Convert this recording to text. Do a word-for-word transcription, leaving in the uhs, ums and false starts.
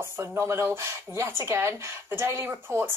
Phenomenal yet again. The Daily reports.